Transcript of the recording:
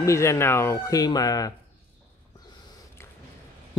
Video nào khi mà.